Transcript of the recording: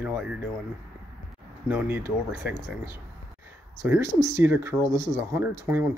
You know what you're doing. No need to overthink things. So here's some Sedacryl. This is 121